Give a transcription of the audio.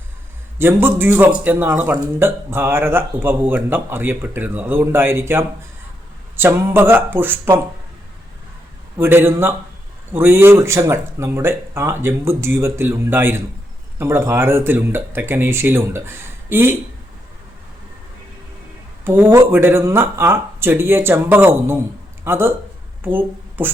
ജംബുദ്വീപം എന്നാണ് പണ്ട് ഭാരത ഉപഭൂഖണ്ഡം അറിയപ്പെട്ടിരുന്നത്. അതുകൊണ്ടായിരിക്കാം ചമ്പക പുഷ്പം വിടരുന്ന കുറേ വൃക്ഷങ്ങൾ നമ്മുടെ ആ ജംബുദ്വീപത്തിൽ ഉണ്ടായിരുന്നു. നമ്മുടെ ഭാരതത്തിലുണ്ട്, തെക്കൻ ഏഷ്യയിലുമുണ്ട്. ഈ പൂവ് വിടരുന്ന ആ ചെടിയെ ചെമ്പകമെന്നും അത്.